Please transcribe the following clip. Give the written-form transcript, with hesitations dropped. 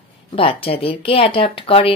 বাচ্চাদেরকে অ্যাডাপ্ট করেন।